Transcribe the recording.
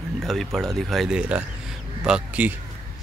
डंडा भी पड़ा दिखाई दे रहा है। बाकी।